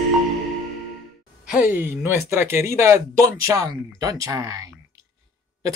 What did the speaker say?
Hey, nuestra querida Don-chan. Don-chan. Esta